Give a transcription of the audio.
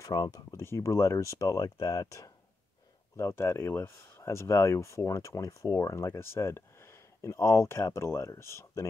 Trump, with the Hebrew letters spelled like that, without that Aleph, has a value of 424, and like I said, in all capital letters. The